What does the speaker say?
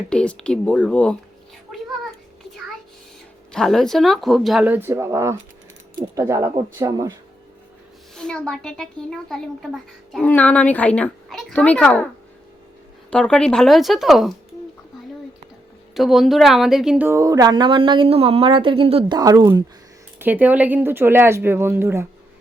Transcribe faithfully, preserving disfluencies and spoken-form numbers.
Test কি বলবো। ওরে বাবা, কি ঝাল! ঝাল হয়েছে না? খুব ঝাল হয়েছে বাবা, মুখটা জ্বালা করছে আমার। এই নাও, বাটারটা খেয়ে নাও, তাহলে মুখটা বা- না না, আমি খাই না। আরে খাও না। তুমি খাও। তরকারি ভালো হয়েছে তো? হুম, খুব ভালো হয়েছে তরকারি। তো বন্ধুরা, আমাদের কিন্তু রান্না বান্না কিন্তু মাম্মার হাতের কিন্তু দারুণ, খেতে হলে কিন্তু চলে আসবে বন্ধুরা।